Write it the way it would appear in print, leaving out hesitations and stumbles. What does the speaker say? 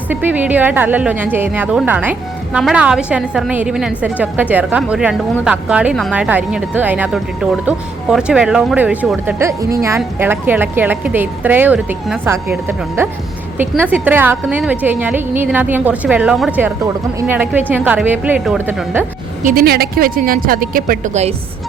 Recipe video ആയിട്ടല്ലല്ലോ ഞാൻ ചെയ്യുന്നത്, അതുകൊണ്ടാണ്. നമ്മുടെ ആവശ്യാനുസരണം എരിവിനനുസരിച്ചൊക്കെ ചേർക്കാം. ഒരു 2-3 തക്കാളി നന്നായിട്ട് അരിഞ്ഞെടുത്ത് അതിനകത്തോട്ട് ഇട്ട് കൊടുത്തു. കുറച്ച് വെള്ളവും കൂടെ ഒഴിച്ച് കൊടുത്തിട്ട് ഇനി ഞാൻ ഇളക്കി ഇളക്കി ഇളക്കി ഇത് ഇത്രയും ഒരു തിക്നെസ് ആക്കി എടുത്തിട്ടുണ്ട്. തിക്നെസ് ഇത്രയും ആക്കുന്നതെന്ന് വെച്ച് കഴിഞ്ഞാൽ ഇനി ഇതിനകത്ത് ഞാൻ കുറച്ച് വെള്ളവും കൂടെ ചേർത്ത് കൊടുക്കും. ഇനി ഇടയ്ക്ക് വെച്ച് ഞാൻ കറിവേപ്പില ഇട്ട് കൊടുത്തിട്ടുണ്ട്. ഇതിനിടയ്ക്ക് വെച്ച് ഞാൻ ചതിക്കപ്പെട്ടു ഗൈസ്.